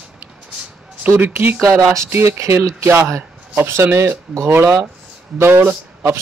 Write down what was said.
तुर्की का राष्ट्रीय खेल क्या है? ऑप्शन ए घोड़ा दौड़,